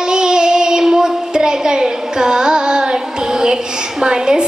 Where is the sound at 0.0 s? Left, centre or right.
Centre.